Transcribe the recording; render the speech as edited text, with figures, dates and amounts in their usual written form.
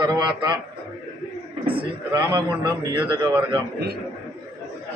తర్వాత రామగుండం నియోజకవర్గం.